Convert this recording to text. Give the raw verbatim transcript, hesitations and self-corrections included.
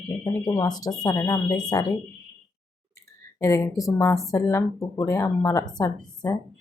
এখানে কেউ মাছটা ছাড়ে না, আমরাই ছাড়ি। এ দেখেন কিছু মাছ ছাড়লাম পুকুরে, আম্মারা ছাড়ছে।